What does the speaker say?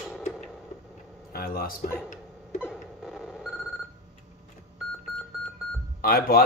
I lost my... I bought